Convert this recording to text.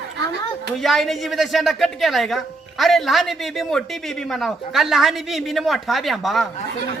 हा मग? तुझ्या आईने जीवित शेंडा कट केलाय का? अरे लहान बेबी मोठी बेबी म्हणाव का लहान बेबीने मोठा ब्यांबा? असं.